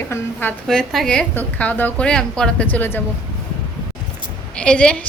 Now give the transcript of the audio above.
এখন ভাত হয়ে থাকে তো খাওয়া দাওয়া করে আমি পড়াতে চলে যাব। এই যে।